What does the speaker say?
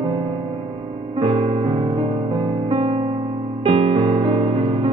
(no speech)